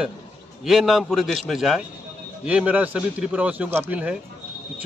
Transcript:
ये नाम पूरे देश में जाए, ये मेरा सभी त्रिपुरावासियों को अपील है।